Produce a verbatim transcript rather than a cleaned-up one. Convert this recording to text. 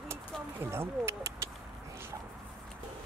Hello. Hello.